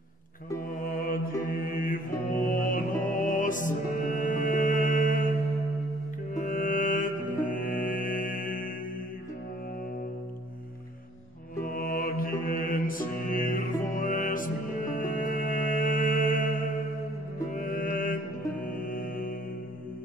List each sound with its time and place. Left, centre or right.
0.7 s music: left
1.4 s mantra: left
6.3 s music: left
11.6 s mantra: left
17.5 s music: left